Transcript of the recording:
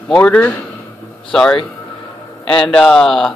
Mortar, sorry, and